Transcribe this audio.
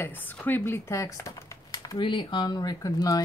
Scribbly text, really unrecognizable.